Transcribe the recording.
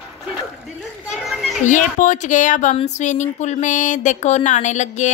ये पहुंच गए अब हम स्विमिंग पूल में, देखो नहाने लग गए।